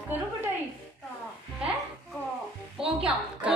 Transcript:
करूँ पिटाई? है? को क्या?